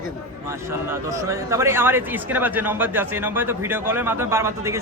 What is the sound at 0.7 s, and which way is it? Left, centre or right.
A man's voice, centre.